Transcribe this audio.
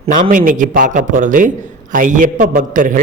நாம் இன்னைக்கு பார்க்க போகிறது ஐயப்ப பக்தர்கள்.